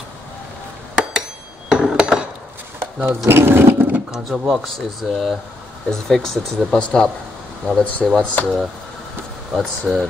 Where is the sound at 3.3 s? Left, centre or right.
Right.